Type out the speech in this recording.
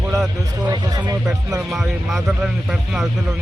కూడా తెలుసుకోవడం కోసము పెడుతున్నారు. మా మాదర్ పెడుతున్నారు.